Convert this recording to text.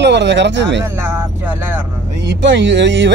പറഞ്ഞ കറക്റ്റ് അല്ലേ? ഇപ്പൊ.